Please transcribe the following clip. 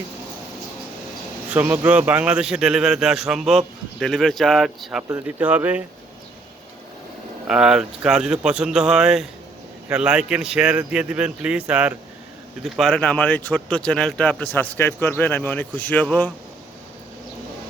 সমগ্র বাংলাদেশে ডেলিভারি দেওয়া সম্ভব। ডেলিভারি চার্জ আপনাদের দিতে হবে। আর কার যদি পছন্দ হয় like and share দিয়ে দিবেন প্লিজ। আর যদি পারেন আমার এই ছোট্ট চ্যানেলটা আপনি সাবস্ক্রাইব করবেন, আমি অনেক খুশি হব।